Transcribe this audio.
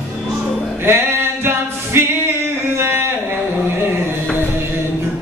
And I'm feeling.